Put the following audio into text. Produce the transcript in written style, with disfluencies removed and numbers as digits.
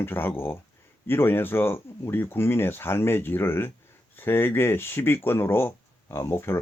창출하고 이로 인해서 우리 국민의 삶의 질을 세계 10위권으로 목표를.